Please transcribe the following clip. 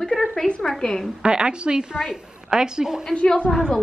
Look at her face marking. I actually Stripe. Oh, and she also has a